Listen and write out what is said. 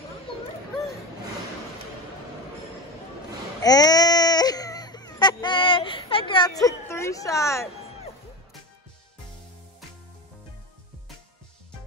Hey, that girl took 3 shots.